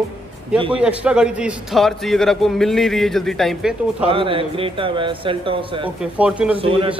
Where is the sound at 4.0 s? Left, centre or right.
Centre.